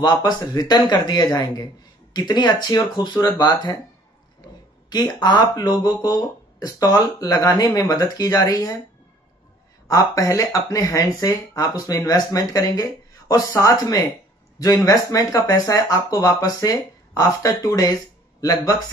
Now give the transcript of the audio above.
वापस रिटर्न कर दिए जाएंगे। कितनी अच्छी और खूबसूरत बात है कि आप लोगों को स्टॉल लगाने में मदद की जा रही है। आप पहले अपने हैंड से आप उसमें इन्वेस्टमेंट करेंगे और साथ में जो इन्वेस्टमेंट का पैसा है आपको वापस से आफ्टर 2 डेज लगभग।